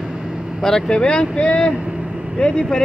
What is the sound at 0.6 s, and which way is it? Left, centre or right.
A man's voice, centre.